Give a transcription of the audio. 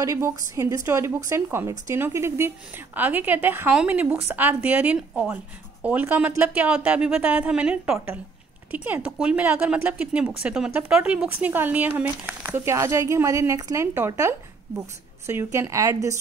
Books, Hindi story books and comics, तीनों की लिख दी। आगे कहते हैं how many books are there in all. All का मतलब क्या होता है, अभी बताया था मैंने, टोटल, ठीक है। तो कुल मिलाकर मतलब कितनी बुक्स है, तो मतलब टोटल बुक्स निकालनी है हमें। तो क्या आ जाएगी हमारी next line, total books. So you can add this.